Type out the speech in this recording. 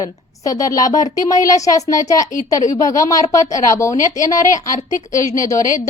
सदर लाभार्थी महिला शासनाच्या इतर विभागामार्फत राबवण्यात येणारे आर्थिक योजनेद्वारे.